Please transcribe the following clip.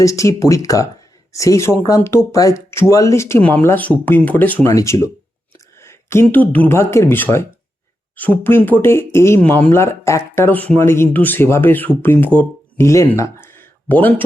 SST পরীক্ষা, সেই সংক্রান্ত প্রায় 44টি মামলা সুপ্রিম কোর্টে শুনানি ছিল। কিন্তু দুর্ভাগ্যের বিষয়, সুপ্রিম কোর্টে এই মামলার একটারও শুনানি কিন্তু সেভাবে সুপ্রিম কোর্ট নিলেন না, বরঞ্চ।